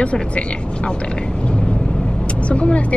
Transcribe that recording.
Yo se lo enseñe a ustedes. Son como las 10.